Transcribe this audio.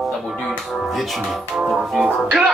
Double deuce. Literally. Double deuce.